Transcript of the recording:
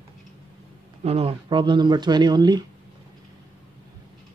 No, problem number 20 only.